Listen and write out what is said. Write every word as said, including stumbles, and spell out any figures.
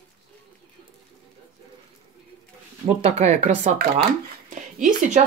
Вот такая красота. И сейчас